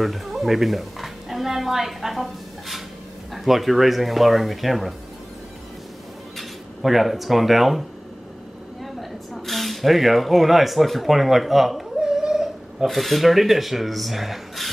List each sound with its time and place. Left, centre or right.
0.0 s speech: centre
3.3 s speech: centre
6.3 s speech: centre
9.3 s speech: centre
12.0 s a sound: centre
12.8 s speech: centre